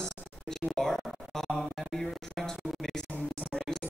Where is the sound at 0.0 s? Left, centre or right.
Centre.